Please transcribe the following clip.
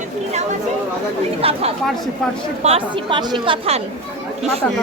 কি নাম আছে? কাথান। পার্সি পার্সি। পার্সি, পার্সি কাথান। কি।